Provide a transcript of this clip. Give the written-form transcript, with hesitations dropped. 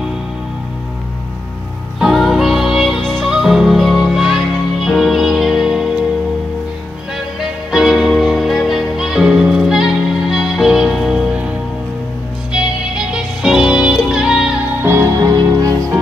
Staring at the same.